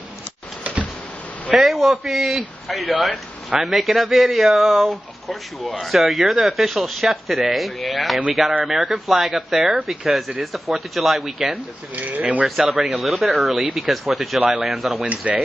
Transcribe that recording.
Hey, Wolfie! How you doing? I'm making a video. Of course you are. So you're the official chef today. So, yeah. And we got our American flag up there because it is the 4th of July weekend. Yes, it is. And we're celebrating a little bit early because 4th of July lands on a Wednesday.